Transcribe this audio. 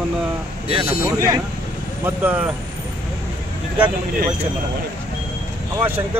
ಮತ್ತು Idgah committee vice chairman ಅವ ಶಂಕರ್.